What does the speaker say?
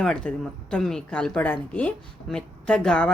పడుతుంది మొత్తం మీకు కలపడానికి, మెత్తగా కావాలి.